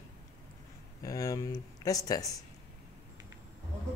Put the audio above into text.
Let's test.